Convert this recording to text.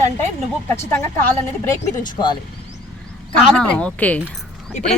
అంటే నువ్వు ఖచ్చితంగా కాలు అనేది బ్రేక్ మీద ఉంచుకోవాలి. కాలు ఓకే. ఇప్పుడు.